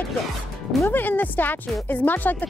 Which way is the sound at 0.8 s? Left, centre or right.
Left.